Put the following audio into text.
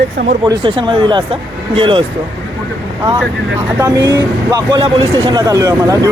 एक समोर पोलीस स्टेशनमध्ये दिला असता, गेलो असतो. आता मी वाकोला पोलीस स्टेशनला चाललो आहे आम्हाला.